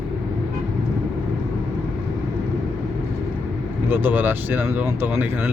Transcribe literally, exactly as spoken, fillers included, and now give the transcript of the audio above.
গতবার আসছিলাম যখন, তখন এখানে।